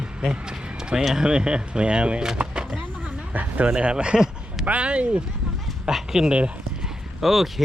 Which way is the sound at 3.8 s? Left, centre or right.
Right.